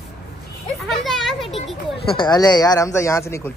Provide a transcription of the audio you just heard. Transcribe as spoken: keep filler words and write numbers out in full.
हमजा यहाँ से डिग्गी खोल। अरे यार हमजा यहाँ से नहीं खुलती।